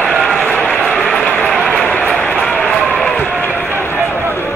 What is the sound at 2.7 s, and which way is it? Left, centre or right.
Run, left.